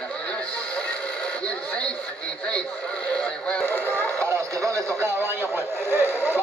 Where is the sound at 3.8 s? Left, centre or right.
Left.